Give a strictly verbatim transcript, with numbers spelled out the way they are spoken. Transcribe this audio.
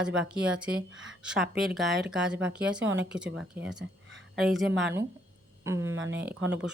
বাকি আছে, সাপের গায়ের কাজ বাকি আছে, অনেক কিছু বাকি আছে। আর এই যে মানু, মানে এখানে বসে।